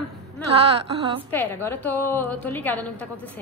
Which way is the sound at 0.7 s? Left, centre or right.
Centre.